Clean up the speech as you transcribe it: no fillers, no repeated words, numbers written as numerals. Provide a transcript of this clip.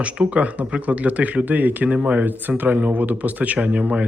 Штука, наприклад, для тих людей, які не мають центрального водопостачання, мають.